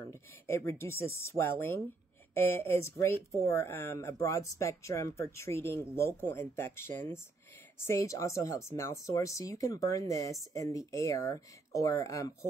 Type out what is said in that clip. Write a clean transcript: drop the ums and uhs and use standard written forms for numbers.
It reduces swelling. It is great for a broad spectrum for treating local infections. Sage also helps mouth sores, so you can burn this in the air or hold.